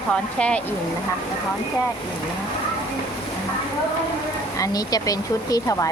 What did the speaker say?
ท้อนแช่อิ่มนะคะกระท้อนแช่อิ่มนะคะ อันนี้จะเป็นชุดที่ถวาย